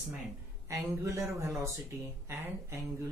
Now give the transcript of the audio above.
Angular velocity and angular.